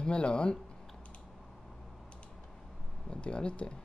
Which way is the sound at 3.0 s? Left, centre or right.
Centre.